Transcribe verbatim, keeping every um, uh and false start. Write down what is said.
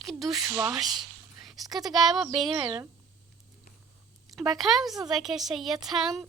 Duş var. Üst katı galiba benim evim. Bakar mısınız arkadaşlar, yatağın